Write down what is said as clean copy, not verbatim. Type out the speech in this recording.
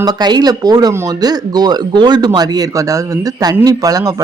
நம்ம கையில் போடும் போது கோல்டு மாதிரியே இருக்கும். அதாவது வந்து தண்ணி பழங்க.